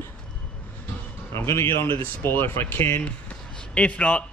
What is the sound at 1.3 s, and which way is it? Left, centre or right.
Speech, left.